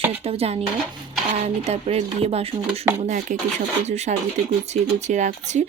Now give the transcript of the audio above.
সেটাও জানিও। আর আমি তারপরে গিয়ে বাসন কুসনগুলো একে একে সব কিছু সাজিয়ে গুছিয়ে গুছিয়ে রাখছি।